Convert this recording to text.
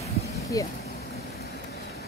Here.